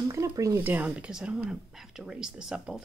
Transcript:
I'm going to bring you down because I don't want to have to raise this up all the